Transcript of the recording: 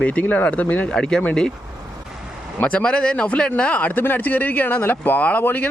വെയിറ്റിംഗിലാണ് അടുത്ത മീൻ അടിക്കാൻ വേണ്ടി. മച്ചന്മാരെ, ദേ നൗഫലേട്ടന് അടുത്ത മീൻ അടിച്ച് കയറിയിരിക്കുകയാണ്. നല്ല പാള പോലിരിക്കുന്ന.